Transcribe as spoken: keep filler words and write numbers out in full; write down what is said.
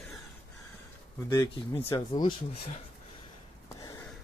В деяких місцях залишилося.